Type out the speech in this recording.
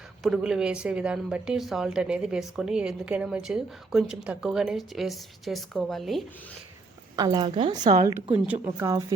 పునుగులు వేసే విధానం బట్టి సాల్ట్ అనేది వేసుకొని, ఎందుకైనా మంచిది కొంచెం తక్కువగానే వేసి చేసుకోవాలి. అలాగా సాల్ట్ కొంచెం ఒక హాఫ్.